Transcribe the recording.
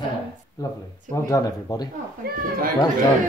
Lovely. Well done, everybody. Oh, thank you. Well done.